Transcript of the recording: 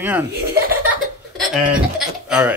On. And all right.